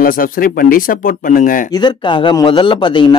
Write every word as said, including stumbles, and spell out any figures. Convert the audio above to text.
Subscribe பண்ணி support பண்ணுங்க. இதற்காக முதல்ல பார்த்தீங்கன்னா.